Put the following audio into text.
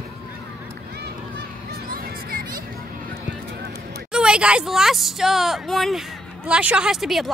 By the way, guys, the last shot has to be a block.